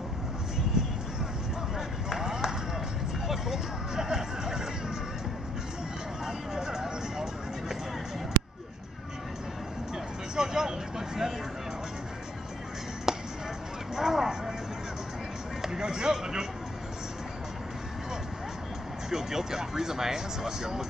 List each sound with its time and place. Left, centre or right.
0.8 s vehicle: right
2.0 s run: centre
3.3 s music: centre
6.2 s vehicle: right
10.3 s vehicle: right
13.1 s music: centre
13.9 s clip-clop: centre
15.6 s music: right
19.0 s a sound: centre